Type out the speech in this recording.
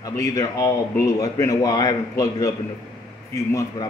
I believe they're all blue. It's been a while. I haven't plugged it up in a few months, but I